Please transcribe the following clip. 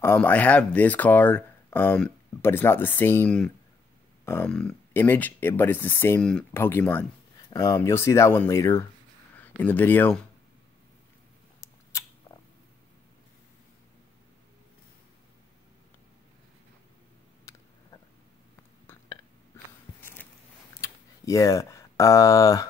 I have this card, but it's not the same image, but it's the same Pokemon. You'll see that one later in the video. Yeah.